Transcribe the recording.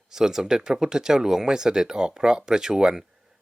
ส่วนสมเด็จพระพุทธเจ้าหลวงไม่เสด็จออกเพราะประชวร